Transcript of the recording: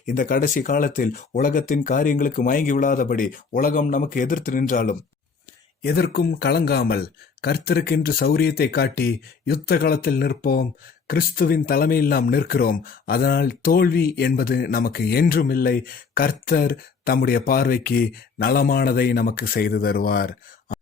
இந்த கடைசி காலத்தில் உலகத்தின் காரியங்களுக்கு மயங்கி விழாதபடி, உலகம் நமக்கு எதிர்த்து நின்றாலும் எதற்கும் கலங்காமல் கர்த்தருக்கென்று சௌரியத்தை காட்டி யுத்த களத்தில் நிற்போம். கிறிஸ்துவின் தலைமையில் நாம் நிற்கிறோம். அதனால் தோல்வி என்பது நமக்கு என்றும் இல்லை. கர்த்தர் தம்முடைய பார்வைக்கு நலமானதை நமக்கு செய்து தருவார்.